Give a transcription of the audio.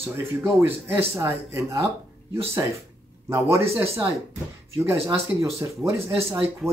So if you go with SI and up, you're safe. Now, what is SI? If you guys asking yourself, what is SI?